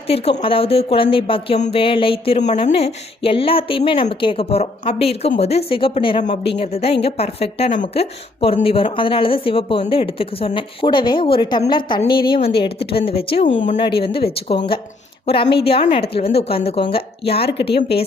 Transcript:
அதாவது குழந்தை பாக்கியம், வேலை, திருமணம்னு எல்லாத்தையுமே நம்ம கேட்க போகிறோம். அப்படி இருக்கும்போது சிகப்பு நிறம் அப்படிங்கிறது தான் இங்கே பர்ஃபெக்டாக நமக்கு பொருந்தி வரும். அதனால தான் சிவப்பு வந்து எடுத்துக்க சொன்னேன். கூடவே ஒரு டம்ளர் தண்ணீரையும் வந்து எடுத்துகிட்டு வந்து வச்சு உங்கள் முன்னாடி வந்து வச்சுக்கோங்க. ஒரு அமைதியான இடத்துல வந்து உட்காந்துக்கோங்க. யாருக்கிட்டேயும் பேச.